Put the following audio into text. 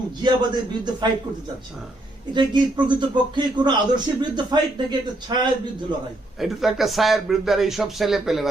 জিয়াবাদের বিরুদ্ধে ফাইট করতে চাচ্ছে। এটা কি প্রকৃতপক্ষে কোনো আদর্শের বিরুদ্ধে ফাইট নাকি একটা ছায়ার বিরুদ্ধে লড়াই? এটা তো একটা ছায়ার বিরুদ্ধে। আর এইসব ছেলে পেলেরা।